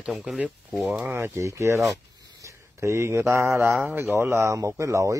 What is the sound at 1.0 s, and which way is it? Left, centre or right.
Speech, right.